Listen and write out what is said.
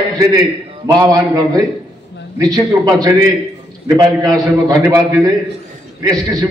चाहिँ म आह्वान गर्दै निश्चित रूपमा चाहिँ नेपाली काङ्ग्रेसलाई धन्यवाद दिँदै यस किसिमको।